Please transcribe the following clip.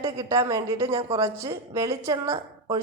കിട്ടാൻ വേണ്ടിയിട്ട് ഞാൻ കുറച്ച് വെളിച്ചെണ്ണ.